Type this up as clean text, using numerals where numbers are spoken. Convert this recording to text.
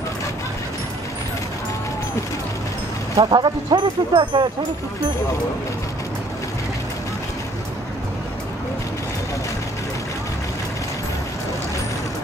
자, 다 같이 체리 키스 할까요? 체리 키스.